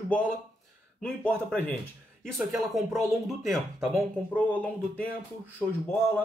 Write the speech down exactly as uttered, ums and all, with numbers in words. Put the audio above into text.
Bola, não importa pra gente. Isso aqui ela comprou ao longo do tempo, tá bom? Comprou ao longo do tempo, show de bola.